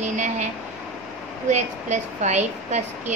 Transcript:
लेना है 2x plus 5 का स्क्वायर।